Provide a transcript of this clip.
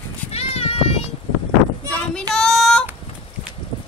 Domino.